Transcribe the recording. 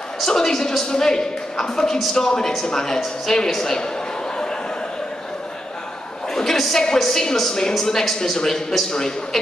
Some of these are just for me. I'm fucking storming it in my head. Seriously. We're going to segue seamlessly into the next mystery.